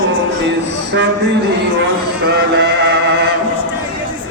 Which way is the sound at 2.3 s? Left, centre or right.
Right.